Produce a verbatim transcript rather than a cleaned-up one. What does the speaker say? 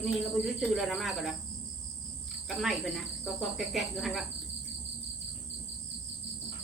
นี่เราไปซื้อแล้วนะมากกันละ กับไม่เพิ่นนะก็ก็แก๊กๆอยู่หั่นละ